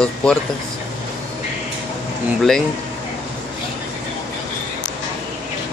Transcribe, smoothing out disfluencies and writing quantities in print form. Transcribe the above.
Dos puertas, un blend.